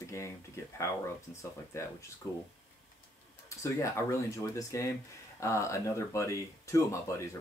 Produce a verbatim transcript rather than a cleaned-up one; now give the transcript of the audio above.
The game to get power-ups and stuff like that, which is cool. So yeah, I really enjoyed this game. Uh, another buddy, two of my buddies are